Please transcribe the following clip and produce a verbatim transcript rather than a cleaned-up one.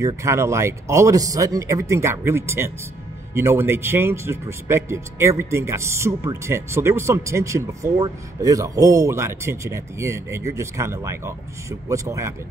You're kind of like, all of a sudden, everything got really tense. You know, when they changed the perspectives, everything got super tense. So there was some tension before, but there's a whole lot of tension at the end. And you're just kind of like, oh, shoot, what's gonna happen?